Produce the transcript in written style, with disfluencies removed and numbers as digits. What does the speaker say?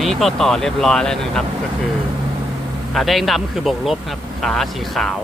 นี้ก็ต่อเรียบร้อยแล้วนะครับ ก็คือ ขาแดงดำคือบวกลบนะครับ ขาสีขาว